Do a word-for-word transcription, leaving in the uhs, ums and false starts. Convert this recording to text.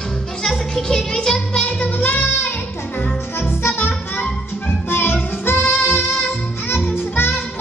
Ужасно как ведет, поэтому лает она, как собака. Поэтому зла она, как собака.